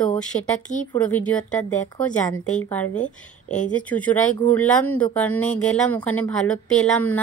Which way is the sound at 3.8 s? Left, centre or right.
Centre.